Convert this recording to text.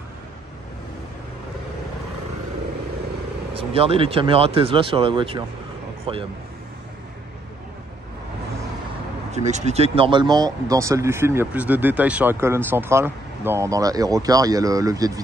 Ils ont gardé les caméras Tesla sur la voiture. Incroyable. Qui m'expliquait que normalement, dans celle du film, il y a plus de détails sur la colonne centrale. Dans la Hero Car, il y a le levier de vitesse.